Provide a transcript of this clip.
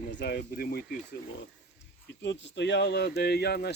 Зараз будемо йти в село. І тут стояла дерев'яна.